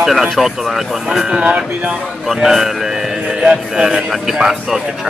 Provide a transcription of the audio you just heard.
Questa è la ciotola con l'antipasto che c'ha.